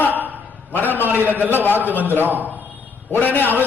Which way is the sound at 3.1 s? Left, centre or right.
Left.